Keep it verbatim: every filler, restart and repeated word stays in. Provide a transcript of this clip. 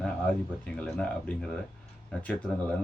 ஆதிபத்தியங்கள் என்ன அப்படிங்கிறத, நட்சத்திரங்கள் என்ன.